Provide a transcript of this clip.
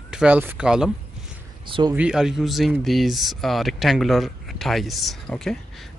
12 column. So we are using these rectangular ties, okay.